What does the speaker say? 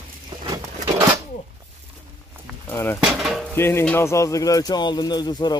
Ana texnik nosozliklar uchun oldindan uzr so'rab.